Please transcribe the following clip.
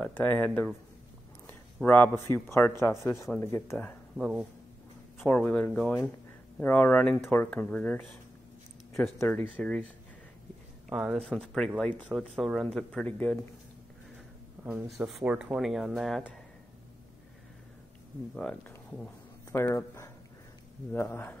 But I had to rob a few parts off this one to get the little four-wheeler going. They're all running torque converters, just 30 series. This one's pretty light, so it still runs it pretty good. It's a 420 on that. But we'll fire up the